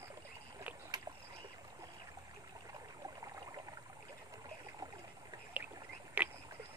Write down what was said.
(no speech)